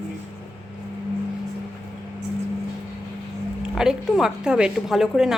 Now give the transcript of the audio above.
আর একটু মাখতে হবে, একটু ভালো করে না।